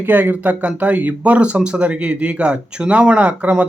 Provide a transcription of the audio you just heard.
ಆಯ್ಕೆಯಾಗಿರ್ತಕ್ಕಂಥ ಇಬ್ಬರು ಸಂಸದರಿಗೆ ಇದೀಗ ಚುನಾವಣಾ ಅಕ್ರಮದ.